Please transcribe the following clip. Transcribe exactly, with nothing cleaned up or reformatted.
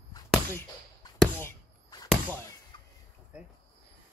Three, four, five. Okay.